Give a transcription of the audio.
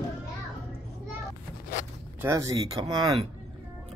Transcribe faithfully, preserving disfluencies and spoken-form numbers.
Jazzy, come on.